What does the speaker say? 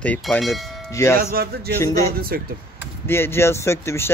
Tape Pioneer cihaz. Cihaz vardı, cihazı Şimdi da dün söktüm. Diye cihaz söktü bir şey.